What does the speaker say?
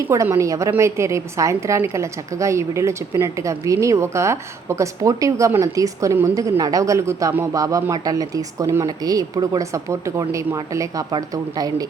కూడా మనం ఎవరమైతే రేపు సాయంత్రానికల్లా చక్కగా ఈ వీడియోలో చెప్పినట్టుగా విని ఒక స్పోర్టివ్గా మనం తీసుకొని ముందుకు నడవగలుగుతామో, బాబా మాటల్ని తీసుకొని మనకి ఎప్పుడు కూడా సపోర్ట్గా ఉండే ఈ మాటలే కాపాడుతూ ఉంటాయండి.